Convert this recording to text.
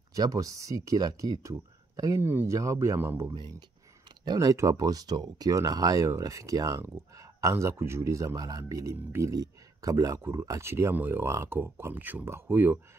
Japo si kila kitu, lakini ni jawabu ya mambo mengi. Leo naitwa Apostle. Ukiona hayo rafiki yangu, anza kujiuliza mara mbili mbili kabla ya kuachilia moyo wako kwa mchumba huyo.